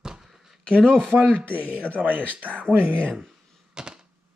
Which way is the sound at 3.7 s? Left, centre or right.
Centre.